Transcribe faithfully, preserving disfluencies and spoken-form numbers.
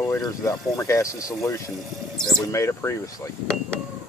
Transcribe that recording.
Milliliters of that formic acid solution that we made it previously.